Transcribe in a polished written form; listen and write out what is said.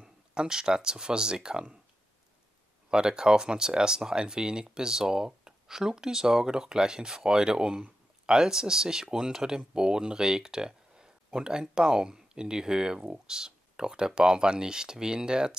anstatt zu versickern. War der Kaufmann zuerst noch ein wenig besorgt, schlug die Sorge doch gleich in Freude um, als es sich unter dem Boden regte und ein Baum in die Höhe wuchs. Doch der Baum war nicht wie in der